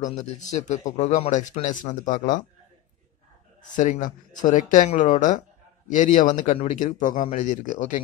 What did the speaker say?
வந்துடுச்சு. இப்போ ப்ரோக்ராமோட எக்ஸ்ப்ளனேஷன் வந்து பார்க்கலாம். சரிங்களா? ஸோ ரெக்டாங்குலரோட ஏரியா வந்து கண்டுபிடிக்கிறதுக்கு ப்ரோக்ராம் எழுதியிருக்கு. ஓகேங்களா?